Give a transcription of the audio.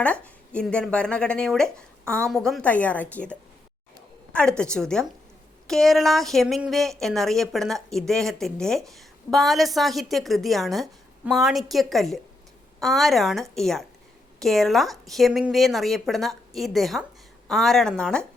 Indian ഭരണഘടനയുടെ ആമുഖം തയ്യാറാക്കിയത്. അടുത്ത ചോദ്യം, കേരള ഹെമിംഗ്വേ എന്നറിയപ്പെടുന്ന ഇദ്ദേഹത്തിന്റെ ബാലസാഹിത്യ കൃതിയാണ് മാണിക്യക്കല്ല്. ആരാണ് ഇയാൾ? കേരള ഹെമിംഗ്വേ എന്നറിയപ്പെടുന്ന ഇദ്ദേഹം ആരാണെന്നാണ്.